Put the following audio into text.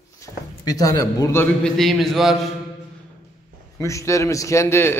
Bir tane burada bir peteğimiz var. Müşterimiz kendi